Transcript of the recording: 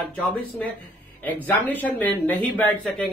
24 में एग्जामिनेशन में नहीं बैठ सकेंगे।